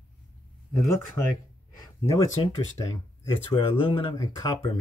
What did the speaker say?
It looks like, you know what's interesting? It's where aluminum and copper meet.